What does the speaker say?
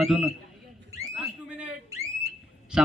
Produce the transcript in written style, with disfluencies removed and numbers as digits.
मधून.